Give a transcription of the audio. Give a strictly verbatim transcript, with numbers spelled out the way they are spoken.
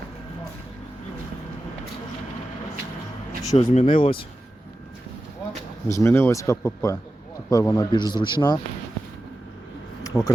Що змінилось? Змінилось К П П. Тепер вона більш зручна.